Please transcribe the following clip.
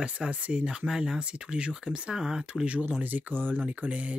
Ça, c'est normal, hein, c'est tous les jours comme ça, hein, tous les jours dans les écoles, dans les collèges.